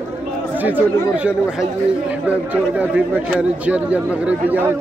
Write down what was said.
زيتون مرجان وحيي الحباب تاعنا في مكان الجالية المغربية.